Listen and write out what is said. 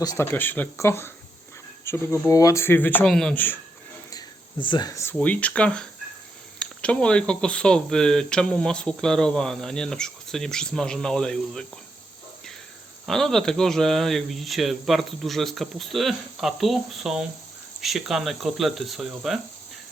Roztapia się lekko, żeby go było łatwiej wyciągnąć ze słoiczka. Czemu olej kokosowy, czemu masło klarowane, a nie na przykład sobie nie przysmażę na oleju zwykłym? Ano dlatego, że jak widzicie, bardzo dużo jest kapusty, a tu są siekane kotlety sojowe.